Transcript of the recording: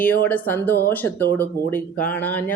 സന്തോഷത്തോടു കൂടി കാണാൻ.